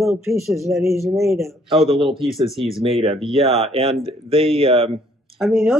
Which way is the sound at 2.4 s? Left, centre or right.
Centre.